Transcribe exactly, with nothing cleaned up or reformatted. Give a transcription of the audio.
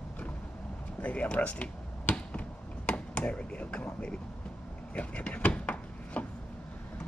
Maybe I'm rusty. There we go. Come on, baby. Yep, yep, yep.